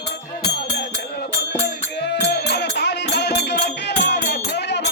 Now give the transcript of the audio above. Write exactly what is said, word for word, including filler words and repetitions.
அந்த தாலி சரக்கு வக்கில்லாத.